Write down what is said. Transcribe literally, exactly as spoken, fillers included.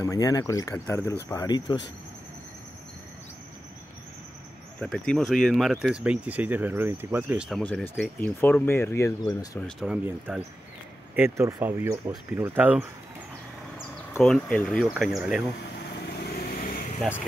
Mañana con el cantar de los pajaritos. Repetimos, hoy es martes veintiséis de febrero de veinticuatro y estamos en este informe de riesgo de nuestro gestor ambiental Héctor Fabio Ospino Hurtado con el río Cañaveralejo. Las que